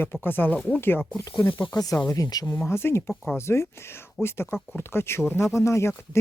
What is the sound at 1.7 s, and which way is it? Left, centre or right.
Speech, left.